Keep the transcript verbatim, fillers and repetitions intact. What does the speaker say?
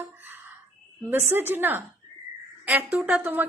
Message না এতটা তোমাকে।